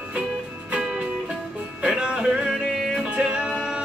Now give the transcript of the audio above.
And I heard him tell.